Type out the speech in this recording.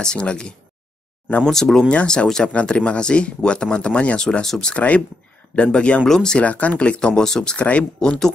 Asing lagi. Namun sebelumnya saya ucapkan terima kasih buat teman-teman yang sudah subscribe. Dan bagi yang belum, silahkan klik tombol subscribe untuk